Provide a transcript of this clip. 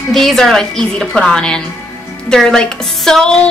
These are like easy to put on, and they're like so